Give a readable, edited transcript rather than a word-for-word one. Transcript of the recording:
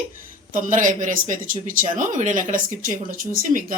తొందరగా అయిపోయే రెసిపీ అయితే చూపించాను. వీడియోని ఎక్కడ స్కిప్ చేయకుండా చూసి మీకు.